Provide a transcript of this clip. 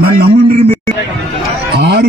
నన్ను నమ్మండి మీరు. 6.